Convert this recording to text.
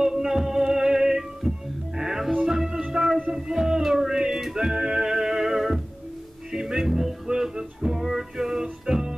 Night and set the stars of glory there. She mingled with its gorgeous dust.